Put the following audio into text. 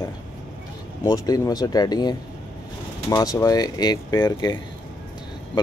Mostly इनमें से teddy हैं, माँ सिवाय एक पेयर के।